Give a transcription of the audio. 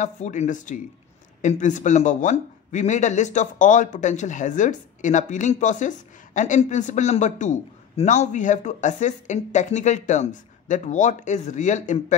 Food industry. In principle number 1, we made a list of all potential hazards in a peeling process, and in principle number 2, now we have to assess in technical terms that what is real impact.